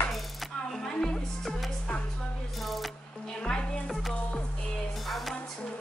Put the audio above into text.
My name is Twist. I'm 12 years old, and my dance goal is I want to